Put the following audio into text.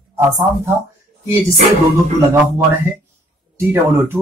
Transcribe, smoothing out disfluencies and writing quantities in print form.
आसान था कि ये जिसमें दोनों टू लगा हुआ रहे, TOO।